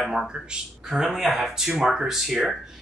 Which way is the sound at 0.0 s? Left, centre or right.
Centre.